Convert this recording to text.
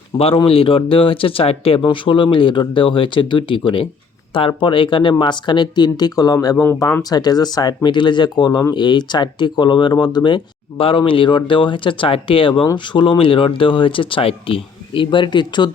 12 মিলি rod দেওয়া হয়েছে 4টি এবং 16 মিলি রড দেওয়া হয়েছে 2টি করে। তারপর এখানে মাঝখানে 3টি কলম এবং বাম সাইডে যে সাইড মিডিলে যে কলম, এই 4টি কলমের মাধ্যমে 12 মিলি রড দেওয়া হয়েছে 4টি এবং 16 মিলি রড দেওয়া হয়েছে 4টি। এই বাড়িটি 14।